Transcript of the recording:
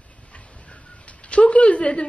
Çok özledim.